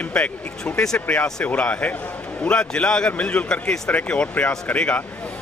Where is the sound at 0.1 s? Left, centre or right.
Centre.